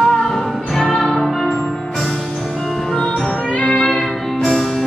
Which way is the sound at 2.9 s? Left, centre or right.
Centre.